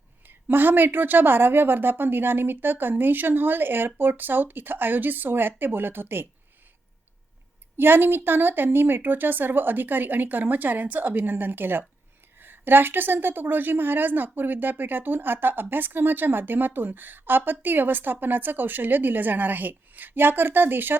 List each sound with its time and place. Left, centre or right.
0.3 s speech: right
7.8 s speech: right